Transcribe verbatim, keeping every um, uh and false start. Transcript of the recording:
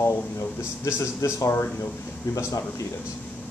You know, this, this is this horror, you know, we must not repeat it.